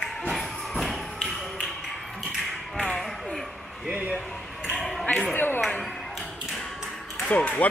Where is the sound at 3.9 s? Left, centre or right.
Right.